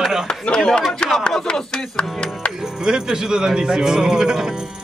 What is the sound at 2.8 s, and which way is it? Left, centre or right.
A man's voice, right.